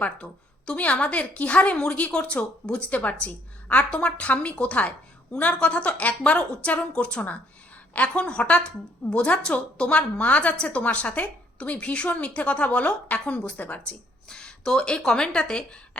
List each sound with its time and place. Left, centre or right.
0.0 s a woman's voice: centre
14.3 s speech: centre